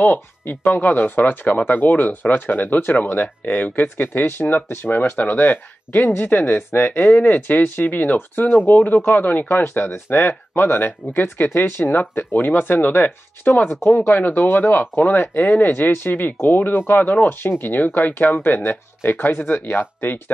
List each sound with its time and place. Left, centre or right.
0.0 s speech: left